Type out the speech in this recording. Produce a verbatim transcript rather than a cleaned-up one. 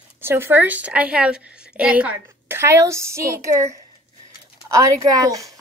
So first I have a card. Kyle Seager cool. Autograph. Cool.